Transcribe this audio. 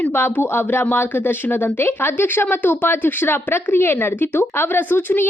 ಬಾಬು ಅವರ ಮಾರ್ಗದರ್ಶನದಂತೆ ಅಧ್ಯಕ್ಷ ಮತ್ತು ಉಪಾಧ್ಯಕ್ಷರ ಪ್ರಕ್ರಿಯೆ ನಡೆದಿದ್ದು, ಅವರ ಸೂಚನೆಯ